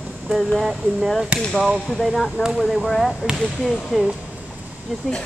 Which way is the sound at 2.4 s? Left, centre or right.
Left.